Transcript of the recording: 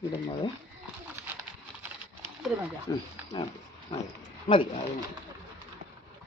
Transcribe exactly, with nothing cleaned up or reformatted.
ഇടുമ്പോൾ ഇത് മതിയോ? ഉം, മതി മതി മതി, അത് മതി.